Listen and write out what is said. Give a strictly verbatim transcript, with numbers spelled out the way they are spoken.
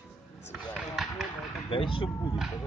Да еще будет.